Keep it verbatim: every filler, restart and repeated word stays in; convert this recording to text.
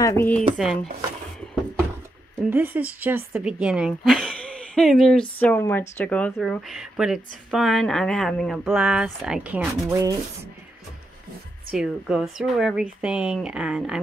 Hobbies, and, and this is just the beginning. There's so much to go through, but it's fun. I'm having a blast. I can't wait to go through everything, and I'm